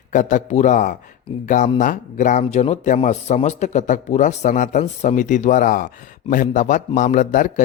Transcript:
કતકપુરા ગામના ગ્રામજનો તેમજ સમસ્ત કતકપુરા સનાતન સમિતિ દ્વારા મહેમદાવાદ મામલતદાર.